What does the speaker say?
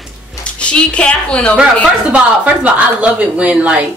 She cackling over here. First of all, I love it when like